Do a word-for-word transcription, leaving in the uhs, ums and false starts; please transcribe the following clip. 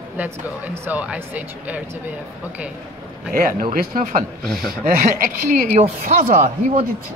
Let's go. And so I say to R T B F, okay. Yeah, no risk, no fun. Uh, actually, your father, he wanted.